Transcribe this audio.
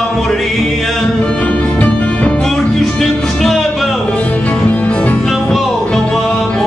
Mouraria, porque os tempos que levam não voltam à.